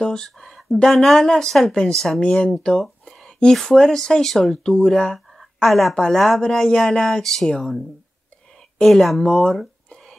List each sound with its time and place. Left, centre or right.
0.0 s speech: centre
0.5 s a sound: centre
0.8 s speech: centre
2.4 s a sound: centre
3.5 s speech: centre
5.4 s a sound: centre
6.1 s speech: centre
6.4 s speech: centre
8.8 s speech: centre
9.2 s speech: centre